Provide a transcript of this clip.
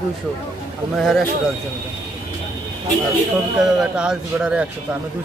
200, আমি হ্যাঁ 100 টাকা দিচ্ছি। আর সব একটা আলসি বেড়ারে 100, আমি 200।